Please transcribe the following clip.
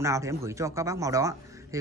Nào thì em gửi cho các bác màu đó. Thì.